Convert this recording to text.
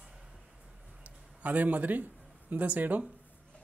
அதே மாதிரி இந்த சைடும்.